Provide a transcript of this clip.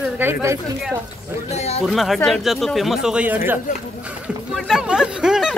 Guys, guys, please stop. पूर्ण हट जा, हट जा, तो फेमस हो गई, हट जा. पूर्ण.